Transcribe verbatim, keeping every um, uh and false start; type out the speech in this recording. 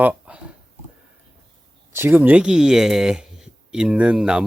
어, 지금 여기에 있는 나무.